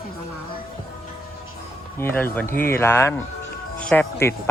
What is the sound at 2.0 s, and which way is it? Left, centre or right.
Speech, centre.